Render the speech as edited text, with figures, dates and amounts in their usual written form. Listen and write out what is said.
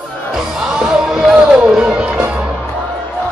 Ağlıyorum.